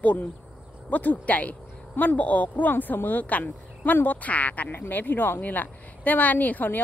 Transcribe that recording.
ปน บ่ถูกใจ มันบ่ออกรวงเสมอกัน มันบ่ถ่ากันนะแหมพี่น้องนี่ล่ะ แต่ว่านี่ข้าวเหนียว